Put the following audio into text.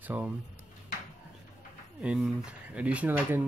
So in additional, I can